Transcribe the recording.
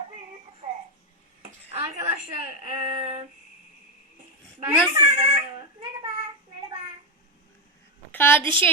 Arkadaşlar ben Nasıl? Merhaba. Merhaba. Kardeşi.